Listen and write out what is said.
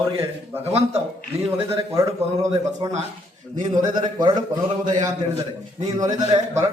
ಅವ್ರಿಗೆ ಭಗವಂತ ನೀನು ಒಲಿದರೆ ಕೊರಡು ಪುನರುದಯ, ಬಸವಣ್ಣ ನೀನು ಒಲಿದರೆ ಕೊರಡು ಪುನರುದಯ ಅಂತ ಹೇಳಿದ್ದಾರೆ. ನೀನು ಒಲಿದರೆ ಬರಡು.